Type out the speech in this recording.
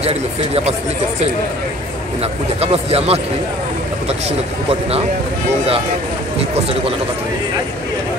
Gari imefeli hapa Simike stendi inakuja, kabla sijamaki nakuta kishindo kikubwa kinagonga ikosa ilikuwa natoka Tunduma.